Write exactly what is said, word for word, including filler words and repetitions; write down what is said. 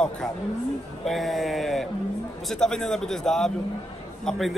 Cara. É, você tá vendendo a W dois W, aprendeu.